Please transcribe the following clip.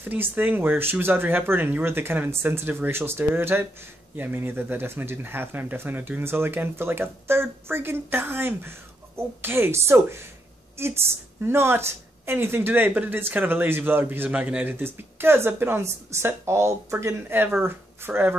Tiffany's thing where she was Audrey Hepburn and you were the kind of insensitive racial stereotype? Yeah, me neither. That definitely didn't happen. I'm definitely not doing this all again for like a third freaking time. Okay, so it's not anything today, but it is kind of a lazy vlog because I'm not going to edit this because I've been on set all friggin' ever, forever.